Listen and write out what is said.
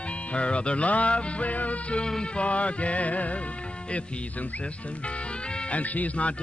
Her other loves will soon forget if he's insistent and she's not.